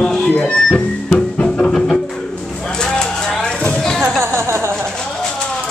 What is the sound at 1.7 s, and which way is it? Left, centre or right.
Music, centre.